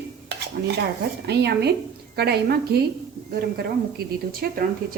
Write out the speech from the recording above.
અને દાળ ભાત. અહીંયા મેં કડાઈમાં ઘી ગરમ કરવા મૂકી દીધું છે. 3થી